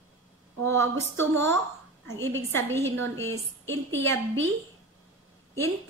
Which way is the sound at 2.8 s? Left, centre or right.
Right.